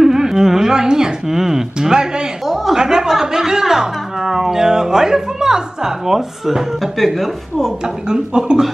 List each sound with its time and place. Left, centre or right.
0.0 s a sound: centre
2.4 s speech: centre
7.8 s speech: centre